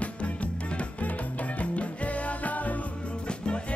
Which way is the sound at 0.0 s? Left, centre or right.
Left.